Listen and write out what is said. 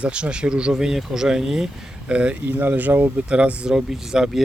Zaczyna się różowienie korzeni i należałoby teraz zrobić zabieg.